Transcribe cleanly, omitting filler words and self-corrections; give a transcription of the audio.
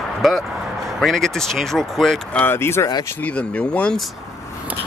But we're gonna get this changed real quick. These are actually the new ones.